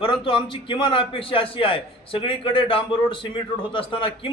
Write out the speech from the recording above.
परंतु आमची किमान अपेक्षा अशी आहे, सगळीकडे डांबर road, cement road होत असताना.